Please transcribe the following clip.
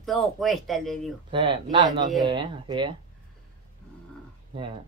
Todo cuesta, le digo. Sí, no, sí, así es. Sí.